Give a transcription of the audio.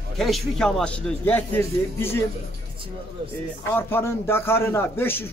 Teşvik amaçlı getirdi. Bizim arpanın dekarına 500